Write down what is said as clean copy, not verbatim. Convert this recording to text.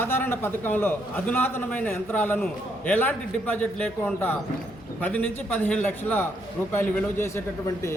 ఆదరణ పథకంలో అధునాతనమైన యంత్రాలను ఎలాంటి డిపాజిట్ లేకుండా 10 నుంచి 15 లక్షల రూపాయలు విలువ చేసేటటువంటి.